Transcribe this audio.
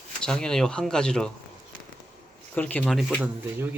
작년에 요 한 가지로 그렇게 많이 뻗었는데 여기.